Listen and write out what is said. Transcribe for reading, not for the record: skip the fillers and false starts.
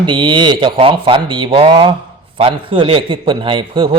ดี เจ้าของฝันดีบ่ ฝันคือเลขที่เปิ้นให้ คือเพิ